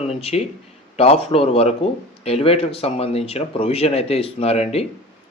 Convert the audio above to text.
నుంచి top floor వరకు ఎలివేటర్కి సంబంధించిన ప్రొవిజన్ అయితే ఇస్తున్నారండి.